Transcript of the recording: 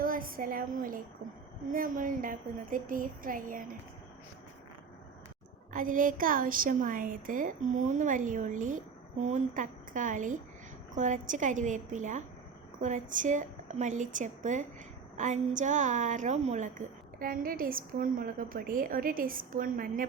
Hello, അസ്സലാമു അലൈക്കും. ഇന്ന് നമ്മൾ ഉണ്ടാക്കുന്നത് ബീഫ് ഫ്രൈ ആണ്. അതിലേക്ക് ആവശ്യമായത് 3 വലിയുള്ളി, 3 തക്കാളി, കുറച്ച് കരിവേപ്പില, കുറച്ച് മല്ലിച്ചപ്പ്, 5ഓ 6ഓ മുളക്, 2 ടീസ്പൂൺ മുളക് പൊടി, 1 ടീസ്പൂൺ മഞ്ഞൾ.